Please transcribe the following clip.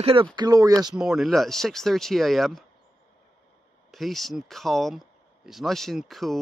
Look at a glorious morning. Look, 6:30 a.m. Peace and calm. It's nice and cool.